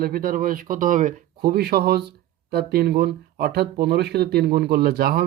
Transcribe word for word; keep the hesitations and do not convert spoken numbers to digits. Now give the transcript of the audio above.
পিতার বয়স কত হবে? খুবই সহজ, তার তিন গুণ, অর্থাৎ পনেরোর সাথে তিন গুণ করলে যা হবে।